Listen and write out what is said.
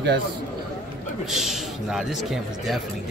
You guys, nah, this camp was definitely.